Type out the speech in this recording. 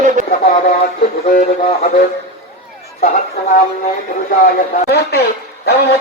సహస్రనామ్నే పురుషాయ మూర్తి.